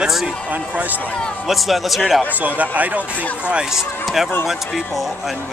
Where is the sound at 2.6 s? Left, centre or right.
Right.